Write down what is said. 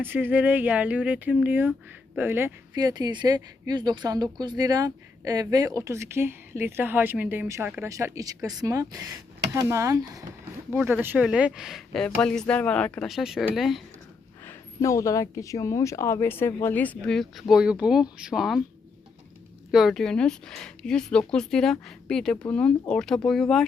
Sizlere yerli üretim diyor. Böyle fiyatı ise 199 lira ve 32 litre hacmindeymiş arkadaşlar iç kısmı. Hemen burada da şöyle valizler var arkadaşlar. Şöyle ne olarak geçiyormuş? ABS valiz, büyük boyu bu şu an gördüğünüz 109 lira. Bir de bunun orta boyu var.